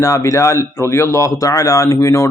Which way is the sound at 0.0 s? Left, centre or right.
Left.